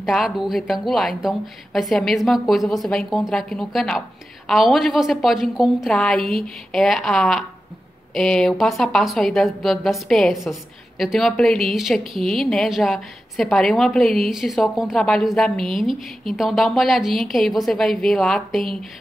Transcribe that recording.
Tá? Do retangular. Então, vai ser a mesma coisa, você vai encontrar aqui no canal. Aonde você pode encontrar aí o passo a passo aí das peças. Eu tenho uma playlist aqui, né? Já separei uma playlist só com trabalhos da Mini. Então, dá uma olhadinha que aí você vai ver lá, tem